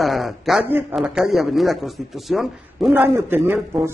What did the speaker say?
Calle, a la calle Avenida Constitución. Un año tenía el